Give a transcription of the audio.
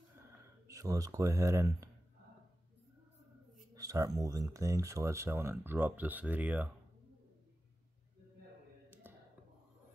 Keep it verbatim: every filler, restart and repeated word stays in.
So let's go ahead and start moving things. So let's say I wanna drop this video.